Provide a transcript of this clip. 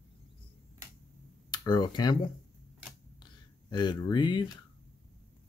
Earl Campbell. Ed Reed.